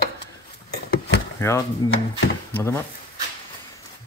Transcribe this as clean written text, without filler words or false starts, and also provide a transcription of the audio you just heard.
Ja, warte mal.